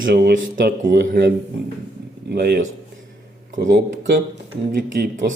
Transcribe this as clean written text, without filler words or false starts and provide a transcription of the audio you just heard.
Ось так виглядає коробка, в якій.